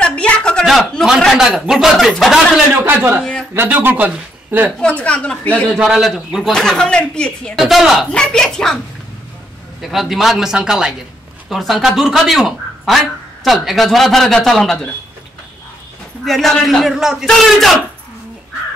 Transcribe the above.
बियाह क कर मन ठंडा कर ग्लूकोज पी बाजार से ले लियो का झोरा एकरा दियो ग्लूकोज ले। कोच कान तो ना पिए। ले जो झोरा ले जो ग्लूकोज। हम नहीं पिए छिए। चल। नहीं पिए छी हम। एकरा दिमाग में शंका लाग गेल, तोहर शंका दूर कर दियो हम। आय चल एकरा झोरा धरे दे, चल हमरा जोरे। चल चल।